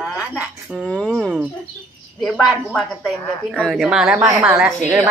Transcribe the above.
น่ะ เดี๋ยวบ้านกูมากันเต็มเลยพี่ เออเดี๋ยวมาแล้วบ้านเขามาแล้วเดี๋ยวก็